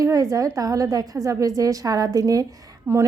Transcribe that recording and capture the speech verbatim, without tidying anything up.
হয়ে যায়, তাহলে দেখা যাবে যে সারাদিনে মনে।